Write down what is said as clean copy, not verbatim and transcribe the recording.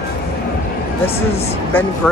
This has been great.